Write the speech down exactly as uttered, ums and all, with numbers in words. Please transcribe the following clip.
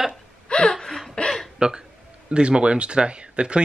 Look, these are my wounds today. They've cleaned.